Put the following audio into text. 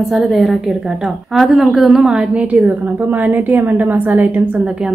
മസാല തയ്യാറാക്കി എടുക്കാം കേട്ടോ. ആദ്യം നമുക്കിതൊന്ന് മാരിനേറ്റ് ചെയ്ത് വെക്കണം. അപ്പോൾ മാരിനേറ്റ് ചെയ്യാൻ വേണ്ട മസാല ഐറ്റംസ് എന്തൊക്കെയാണെന്ന്